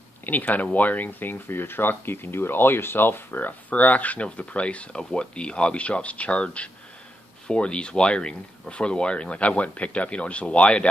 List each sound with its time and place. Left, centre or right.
0.2 s speech: left